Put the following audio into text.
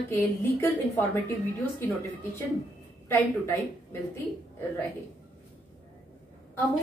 के legal informative videos की notification time to time मिलती रहे।